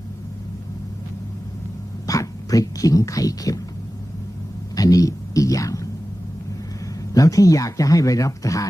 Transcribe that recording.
ผัดพริกขิงไข่เค็ม อันนี้อีกอย่าง แล้วที่อยากจะให้ไปรับทาน